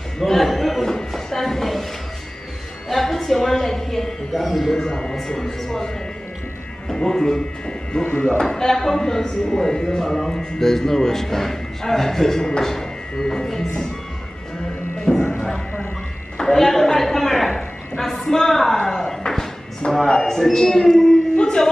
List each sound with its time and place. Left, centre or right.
0.2 s a sound: centre
2.9 s a sound: centre
4.3 s speech: centre
4.8 s speech: centre
6.9 s speech: centre
15.1 s music: centre
16.3 s a sound: centre
20.2 s speech: centre
21.4 s music: centre